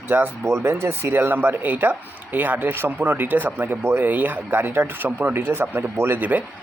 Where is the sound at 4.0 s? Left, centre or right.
Right.